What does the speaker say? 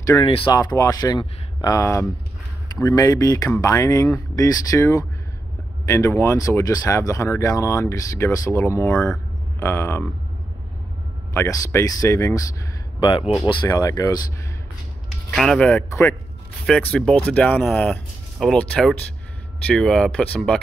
Doing any soft washing. We may be combining these two into one, so we'll just have the 100 gallon on just to give us a little more, I guess, space savings, but we'll see how that goes. Kind of a quick fix. We bolted down a little tote to put some buckets.